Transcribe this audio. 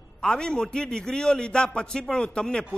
આવી મોટી ડિગ્રીઓ લીધા પછી પણ હું તમને.